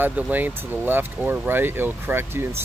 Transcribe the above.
The lane to the left or right, it'll correct you and